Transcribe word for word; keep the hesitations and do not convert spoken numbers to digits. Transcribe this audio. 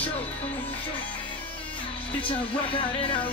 Bitch, I rock out and I.